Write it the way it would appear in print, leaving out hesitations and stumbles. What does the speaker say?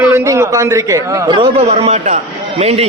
வந்து இங்க உட்கார்ந்திருக்கேன். ரோபோ வரமாட்டா. மெயின்டைன்.